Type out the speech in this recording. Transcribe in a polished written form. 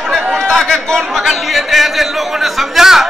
अपने कुर्ता के कौन पकड़ लिए थे, ऐसे लोगों ने समझा।